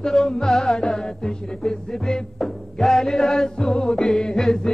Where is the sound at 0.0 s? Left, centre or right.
Centre.